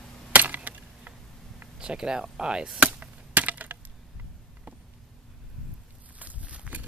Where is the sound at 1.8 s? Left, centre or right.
Right.